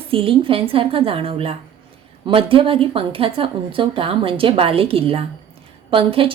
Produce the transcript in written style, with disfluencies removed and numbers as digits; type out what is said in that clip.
Ceiling फॅनसारखा जाणवला. मध्यभागी पंख्याचा उंचवटा म्हणजे बालेकिल्ला. पंख्याची.